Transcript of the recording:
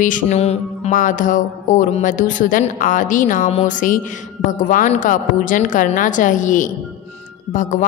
विष्णु, माधव और मधुसूदन आदि नामों से भगवान का पूजन करना चाहिए। भगवान।